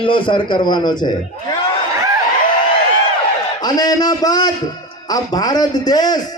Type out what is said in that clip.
કિલ્લો સર કરવાનો છે. અને એના બાદ આ ભારત દેશ.